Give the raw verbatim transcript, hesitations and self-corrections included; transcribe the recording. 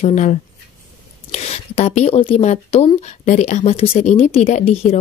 Tetapi ultimatum dari Ahmad Hussein ini tidak dihiraukan.